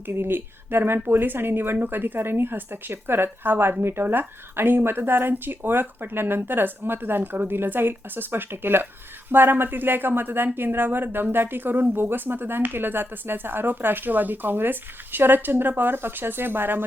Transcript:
दिली. दरम्यान पोलीस आणि निवडणूक अधिकाऱ्यांनी हस्तक्षेप करत हा वाद मिटवला आणि मतदारांची ओळख पटल्यानंतरच मतदान करू दिलं जाईल असं स्पष्ट केलं. बारामतीतल्या एका मतदान केंद्रावर दमदाटी करून बोगस मतदान केलं जात असल्याचा आरोप राष्ट्रवादी काँग्रेस शरदचंद्र पवार पक्षाचे बारामती.